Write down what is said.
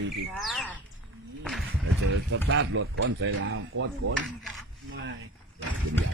เราจะสตาร์ทรถก่อนใส่ลาวกอดก่อน ไม่ กินยา